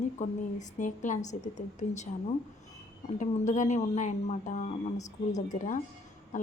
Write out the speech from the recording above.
కొన్ని snake plants అయితే తెప్పించాను. అంటే ముందుగానే ఉన్నాయన్నమాట మన స్కూల్ దగ్గర.